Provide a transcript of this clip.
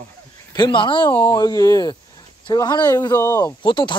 뱀 많아요, 여기. 제가 하나에 여기서 보통 다.